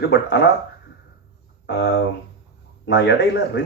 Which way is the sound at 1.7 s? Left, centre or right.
Left.